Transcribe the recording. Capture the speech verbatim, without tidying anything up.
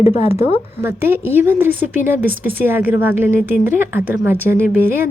ಬಿಡಬಾರ್ದು. ಮತ್ತು ಈ ಒಂದು ರೆಸಿಪಿನ ಬಿಸಿ ಬಿಸಿ ಆಗಿರುವಾಗಲೇ ತಿಂದರೆ ಅದ್ರ ಮಜಾನೇ ಬೇರೆ.